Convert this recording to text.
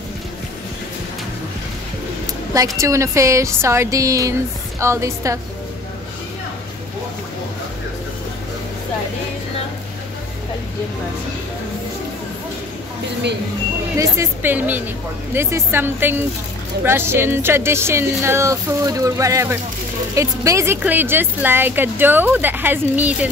Like tuna fish, sardines, all this stuff. Sardine. This is pelmeni. This is something Russian traditional food or whatever. It's basically just like a dough that has meat.